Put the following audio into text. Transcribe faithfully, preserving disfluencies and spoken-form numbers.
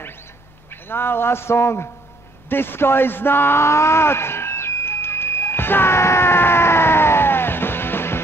And now last song, Disco is not dead!